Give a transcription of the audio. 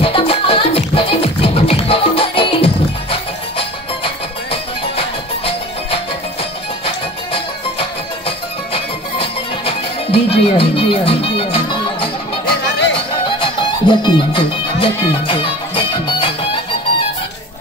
DJ Lucky.